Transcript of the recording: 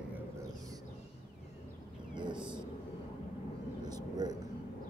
This brick.